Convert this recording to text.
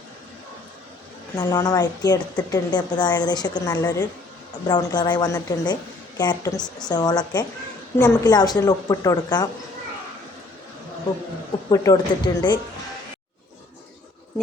നല്ലോണം വഴറ്റിയെടുത്തിട്ടുണ്ട്. അപ്പോൾ ഇത് ഏകദേശമൊക്കെ നല്ലൊരു ബ്രൗൺ കളറായി വന്നിട്ടുണ്ട് ക്യാരറ്റും സവോളൊക്കെ. ഇനി നമുക്കിതിൽ ആവശ്യമുള്ള ഉപ്പിട്ട് കൊടുക്കാം. ഉപ്പിട്ട് കൊടുത്തിട്ടുണ്ട്.